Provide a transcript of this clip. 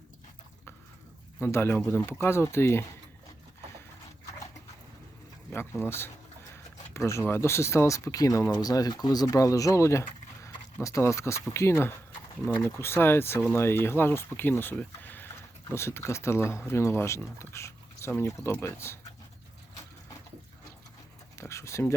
Надалі ми будемо показувати її, як у нас проживає. Досить стала спокійна вона, ви знаєте, коли забрали жолудя, вона стала така спокійна, вона не кусається, вона її глажу спокійно собі. Досить така стала врівноважена. Так що це мені подобається. Так що всім дякую.